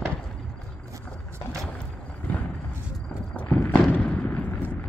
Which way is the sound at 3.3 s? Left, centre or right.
Left.